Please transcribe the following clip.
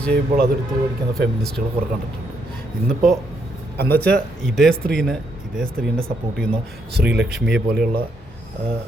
ചെയ്യുമ്പോൾ അതെടുത്ത് പഠിക്കുന്ന ഫെമിനിസ്റ്റുകൾ കുറേ കണ്ടിട്ടുണ്ട്. ഇന്നിപ്പോൾ എന്നുവെച്ചാൽ ഇതേ സ്ത്രീനെ സപ്പോർട്ട് ചെയ്യുന്ന ശ്രീലക്ഷ്മിയെ പോലെയുള്ള.